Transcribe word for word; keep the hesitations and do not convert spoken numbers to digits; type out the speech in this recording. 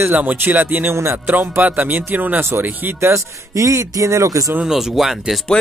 La mochila tiene una trompa, también tiene unas orejitas y tiene lo que son unos guantes. Puedes